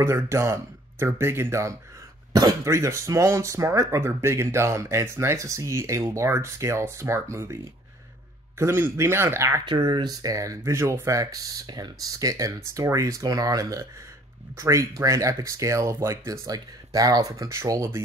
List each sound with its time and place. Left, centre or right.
0.0 s speech: right
8.5 s speech: right
9.7 s speech: right